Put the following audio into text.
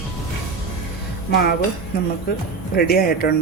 മാവ് നമുക്ക് റെഡി ആയിട്ടുണ്ട്.